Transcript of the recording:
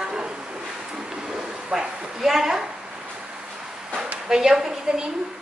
Bueno, i ara veieu que aquí tenim.